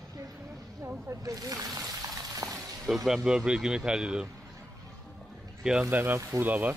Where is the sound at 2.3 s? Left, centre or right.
Right.